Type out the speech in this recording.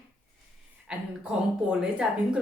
อันของโปรดเลยจ้ะพิมพ์ก็